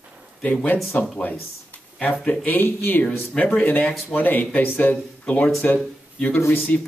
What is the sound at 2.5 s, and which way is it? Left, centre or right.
Speech, left.